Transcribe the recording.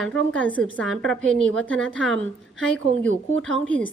ร่วมกันสืบสานประเพณีวัฒนธรรม ให้คงอยู่คู่ท้องถิ่น